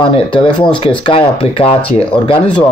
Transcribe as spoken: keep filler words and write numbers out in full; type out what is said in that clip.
Telefonske Sky aplikacije organizovao.